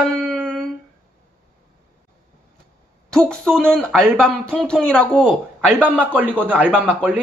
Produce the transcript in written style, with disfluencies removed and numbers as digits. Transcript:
톡 쏘는 알밤 통통이라고 알밤 막걸리거든. 알밤 막걸리.